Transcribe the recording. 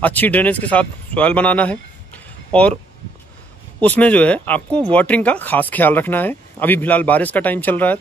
अच्छी ड्रेनेज के साथ सॉइल बनाना है और उसमें जो है आपको वाटरिंग का खास ख्याल रखना है। अभी फिलहाल बारिश का टाइम चल रहा है।